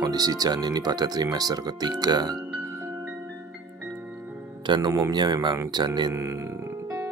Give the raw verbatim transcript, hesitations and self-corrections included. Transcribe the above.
Kondisi janin ini pada trimester ketiga, dan umumnya memang janin.